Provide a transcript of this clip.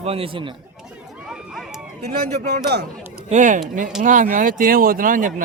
Phone చేసిండు. తిన్నా అని చెప్పినా. ఏ ఇంకా మేము తినే పోతున్నా అని చెప్పిన.